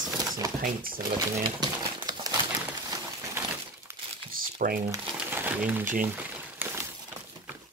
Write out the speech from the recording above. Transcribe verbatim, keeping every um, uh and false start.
Some paint to look in here. Spraying the engine.